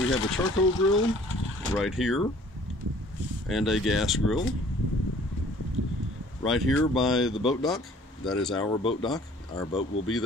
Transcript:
We have a charcoal grill right here and a gas grill right here by the boat dock. That is our boat dock. Our boat will be